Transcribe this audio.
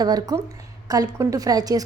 వరకు కలుపుకుంటూ ఫ్రై.